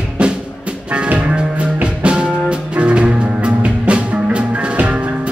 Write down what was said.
(no speech)